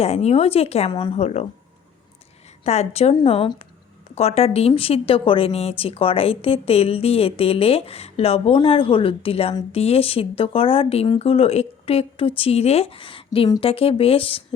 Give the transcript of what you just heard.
জানিও যে কেমন হলো। তার জন্য কটা ডিম সিদ্ধ করে নিয়েছি। কড়াইতে তেল দিয়ে তেলে লবণ আর হলুদ দিলাম, দিয়ে সিদ্ধ করা ডিমগুলো একটু একটু চিড়ে ডিমটাকে বেশ।